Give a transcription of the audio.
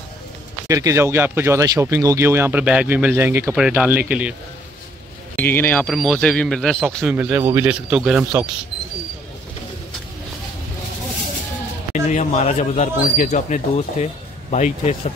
करके जाओगे आपको ज़्यादा शॉपिंग होगी, वो यहाँ पर बैग भी मिल जाएंगे कपड़े डालने के लिए। ना यहाँ पर मोजे भी मिल रहे हैं, सॉक्स भी मिल रहे हैं, वो भी ले सकते हो, गर्म सॉक्स। यहाँ महाराजा बाज़ार पहुँच गए, जो अपने दोस्त थे, भाई थे, सब।